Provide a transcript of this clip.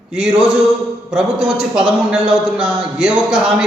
ఈరోజు ప్రభుత్వం వచ్చి 13 నెలలు అవుతున్న ఏ ఒక్క హామీ.